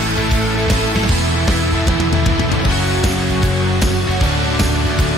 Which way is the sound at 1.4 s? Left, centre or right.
Centre.